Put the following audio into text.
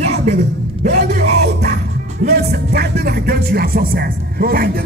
Ya mere, any altar, let's fighting against your success, fighting.